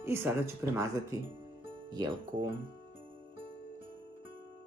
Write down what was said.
I sada ću premazati jelku.